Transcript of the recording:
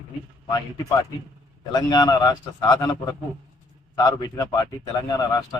మా ఇంటి పార్టీ, తెలంగాణ రాష్ట్ర సాధన కొరకు సారు పెట్టిన పార్టీ, తెలంగాణ రాష్ట్ర.